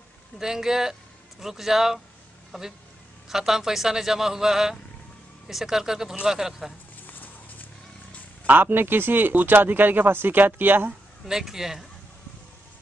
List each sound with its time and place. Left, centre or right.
0.4 s a man's voice: centre
8.5 s speech: right
11.2 s a man's voice: centre